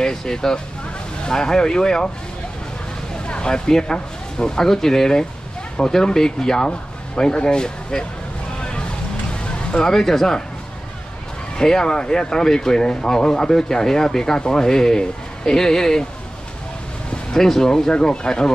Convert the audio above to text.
写的，来还有一位哦，来边啊，啊，阁一个咧，哦，这拢卖去啊，欢迎较紧。嘿，啊，欲食啥？虾仔吗？虾仔当袂过呢，好，啊，欲食虾仔，袂甲单虾虾，欸，彼个，天使红虾给我开好无？